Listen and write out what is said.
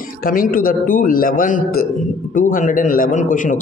Coming to the 211 question.